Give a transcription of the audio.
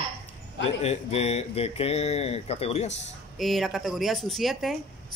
¿De qué categorías? La categoría sub-7,